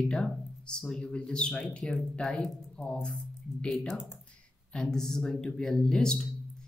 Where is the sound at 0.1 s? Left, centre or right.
Centre.